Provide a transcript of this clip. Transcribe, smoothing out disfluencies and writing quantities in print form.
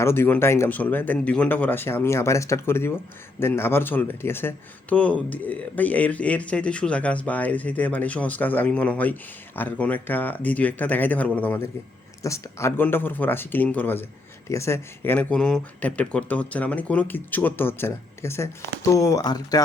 আরও 2 ঘন্টা ইনকাম চলবে। দেন 2 ঘন্টা পর আসে আমি আবার স্টার্ট করে দিব, দেন আবার চলবে, ঠিক আছে। তো ভাই এর চাইতে সোজা কাজ বা এর চাইতে মানে সহজ কাজ আমি মনে হয় আর কোনো একটা দ্বিতীয় একটা দেখাইতে পারবো না তোমাদেরকে। জাস্ট 8 ঘন্টা পর পর আসি ক্লেম করবা যে, ঠিক আছে। এখানে কোনো ট্যাপ ট্যাপ করতে হচ্ছে না, মানে কোনো কিচ্ছু করতে হচ্ছে না, ঠিক আছে। তো আরেকটা।